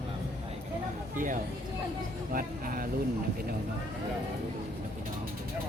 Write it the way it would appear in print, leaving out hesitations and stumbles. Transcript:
ไปกันมาเที่ยว วัดอารุณนะพี่น้องเนาะโอ้โหดูนะพี่น้อง